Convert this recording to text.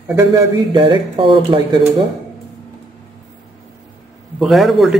अगर मैं अभी direct power apply करूँगा बगैर वोल्टेज।